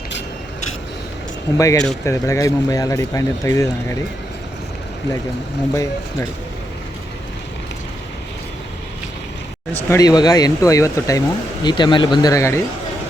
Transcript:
ಮುಂಬೈ ಗಾಡಿ ಹೋಗ್ತಾಯಿದೆ, Belagavi Mumbai. Already point ತೆಗೆದಿದ್ದಾನೆ ಗಾಡಿ. ಇಲ್ಲ, ಮುಂಬೈ ಗಾಡಿ. ಫ್ರೆಂಡ್ಸ್, ನೋಡಿ, ಇವಾಗ 8:50 ಟೈಮು. ಈ ಟೈಮಲ್ಲಿ ಬಂದಿರೋ ಗಾಡಿ.